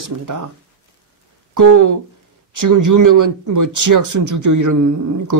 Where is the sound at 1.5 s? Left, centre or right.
Right.